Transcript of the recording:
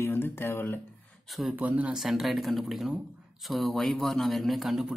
வந்து தேவையில்லை. ஸோ இப்போ வந்து நான் சென்ட்ராய்டு கண்டுபிடிக்கணும். ஸோ ஒய் பார் நான் ஏற்கனவே கண்டுபிடி.